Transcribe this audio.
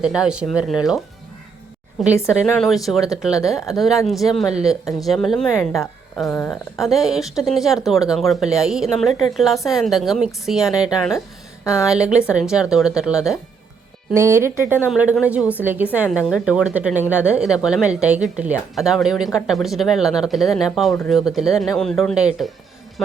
ഇതിന്റെ ആവശ്യം വരുന്നുള്ളൂ. ഗ്ലിസറിനാണ് ഒഴിച്ചു കൊടുത്തിട്ടുള്ളത്. അതൊരു 5 ml, 5 ml വേണ്ട, അത് ഇഷ്ടത്തിന് ചേർത്ത് കൊടുക്കാം, കുഴപ്പമില്ല. ഈ നമ്മളിട്ടിട്ടുള്ള സാന്തങ്കം മിക്സ് ചെയ്യാനായിട്ടാണ് അതിൽ ഗ്ലിസറിൻ ചേർത്ത് കൊടുത്തിട്ടുള്ളത്. നേരിട്ടിട്ട് നമ്മളെടുക്കുന്ന ജ്യൂസിലേക്ക് സാന്തങ്കം ഇട്ട് കൊടുത്തിട്ടുണ്ടെങ്കിൽ അത് ഇതേപോലെ മെൽറ്റായി കിട്ടില്ല. അത് അവിടെ ഇവിടെയും കട്ട പിടിച്ചിട്ട് വെള്ള നിറത്തിൽ തന്നെ പൗഡർ രൂപത്തിൽ തന്നെ ഉണ്ടുണ്ടായിട്ട്.